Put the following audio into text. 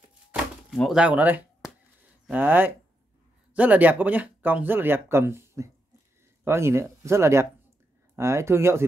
Mẫu dao của nó đây. Đấy. Rất là đẹp các bác nhé, cong rất là đẹp, cầm này. Các bác nhìn đấy, rất là đẹp. Đấy, thương hiệu thì.